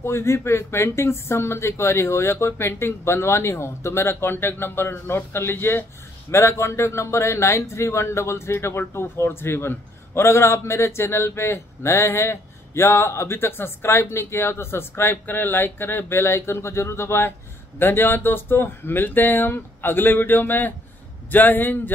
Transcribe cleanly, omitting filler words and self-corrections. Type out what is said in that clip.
कोई भी पेंटिंग से संबंधित क्वेरी हो या कोई पेंटिंग बनवानी हो तो मेरा contact number note कर लीजिए। मेरा कॉन्टैक्ट नंबर है 9313322431। और अगर आप मेरे चैनल पे नए हैं या अभी तक सब्सक्राइब नहीं किया हो तो सब्सक्राइब करें, लाइक करें, बेल आइकन को जरूर दबाएं। धन्यवाद दोस्तों, मिलते हैं हम अगले वीडियो में। जय हिंद।